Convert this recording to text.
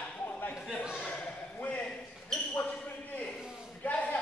Going like this. When this is what you could have did. You gotta have.